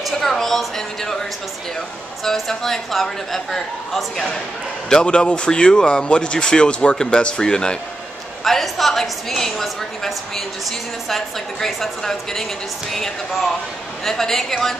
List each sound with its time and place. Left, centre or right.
0.0 s a woman's voice: centre
2.2 s a woman's voice: centre
8.5 s a woman's voice: centre